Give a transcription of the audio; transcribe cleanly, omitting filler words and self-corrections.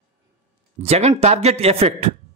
Jagan target effect.